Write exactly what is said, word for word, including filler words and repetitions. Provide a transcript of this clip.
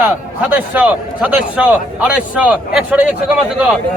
সাতাশশো, সাতাশশো, আড়াইশো, একশো টাকা, একশো কম আছে গো।